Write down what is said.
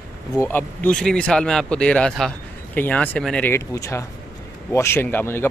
वो अब दूसरी मिसाल मैं आपको दे रहा था कि यहाँ से मैंने रेट पूछा वॉशिंग का, मैंने कहा।